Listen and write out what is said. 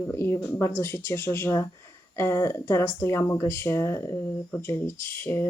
I bardzo się cieszę, że teraz to ja mogę się podzielić.